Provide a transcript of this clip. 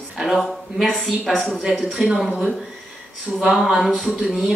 Alors merci parce que vous êtes très nombreux souvent à nous soutenir.